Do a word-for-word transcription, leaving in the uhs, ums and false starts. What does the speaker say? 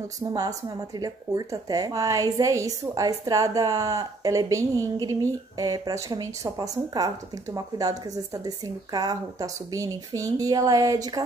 Minutos no máximo, é uma trilha curta até. Mas é isso, a estrada, ela é bem íngreme, é, praticamente só passa um carro, então tem que tomar cuidado que às vezes tá descendo o carro, tá subindo, enfim. E ela é de